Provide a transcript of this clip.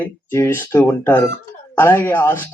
జీవిస్తూ ఉంటారు. అలాగే.